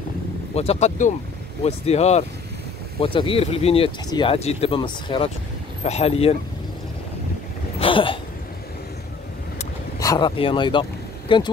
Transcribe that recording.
وتقدم وازدهار وتغيير في البنية التحتية. عاد جيت دابا من الصخيرات، فحاليا الحراقيه نايضه. كانت.